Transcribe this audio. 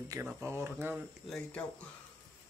അപ്പോൾ ഉറങ്ങാൻ ലേറ്റാവും.